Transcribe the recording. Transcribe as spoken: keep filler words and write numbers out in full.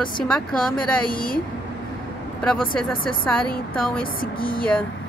Aproxima a câmera aí para vocês acessarem então esse guia.